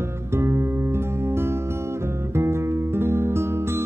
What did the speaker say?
(no speech)